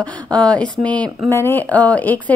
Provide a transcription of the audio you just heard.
इसमें मैंने एक से